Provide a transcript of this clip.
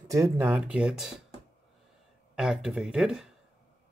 Did not get activated.